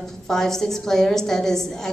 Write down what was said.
5, 6 players that is.